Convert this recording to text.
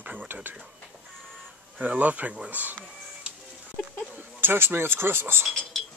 Penguin tattoo. And I love penguins. Text me, it's Christmas.